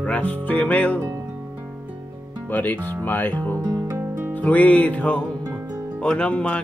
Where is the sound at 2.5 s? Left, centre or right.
Left.